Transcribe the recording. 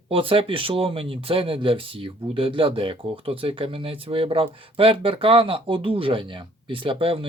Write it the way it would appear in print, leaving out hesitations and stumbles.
Оце пішло мені, це не для всіх буде, для декого, хто цей камінець вибрав. Перт Беркана — одужання після певної.